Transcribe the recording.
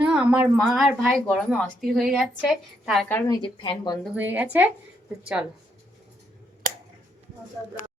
আমার মা আর ভাই গরমে অস্থির হয়ে যাচ্ছে, তার কারণে ওই যে ফ্যান বন্ধ হয়ে গেছে। তো চলো।